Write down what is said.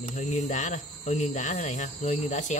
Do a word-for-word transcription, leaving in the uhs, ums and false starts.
Mình hơi nghiêng đá ra, hơi nghiêng đá thế này ha, hơi nghiêng đá xéo.